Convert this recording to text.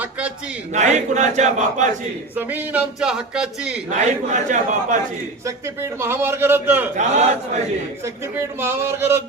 हक्काची. नाही कुणाच्या बापाची. जमीन आमच्या हक्काची. नाही कुणाच्या बापाची. शक्तीपीठ महामार्ग रद्द. झालाच पाहिजे. शक्तीपीठ महामार्ग रद्द.